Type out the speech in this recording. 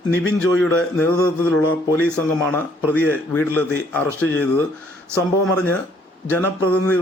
നിബിൻ ജോയിയുടെ നേതൃത്വത്തിലുള്ള പോലീസ് സംഘമാണ് പ്രതിയെ വീട്ടിലെത്തി അറസ്റ്റ് ചെയ്തത്. സംഭവമറിഞ്ഞ് ജനപ്രതിനിധികൾ.